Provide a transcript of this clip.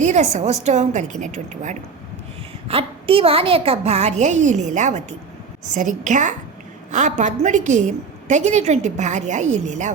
శరీర సౌష్ఠవం కలిగినటువంటి వాడు. అట్టి వాని యొక్క భార్య ఈ లీలావతి. సరిగ్గా ఆ పద్ముడికి తగినటువంటి భార్య ఈ లీలావతి.